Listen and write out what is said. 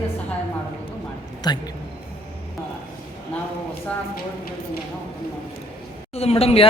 ಸಹಾಯ ಮಾಡ್ಬೋದು, ಮಾಡ್ತೀವಿ. Thank you. ನಾವು ಹೊಸ ಕೋರ್ಟ್ ಬಿಲ್ಡಿಂಗನ್ನು ಓಪನ್ ಮಾಡ್ತೀವಿ. ಮೇಡಮ್.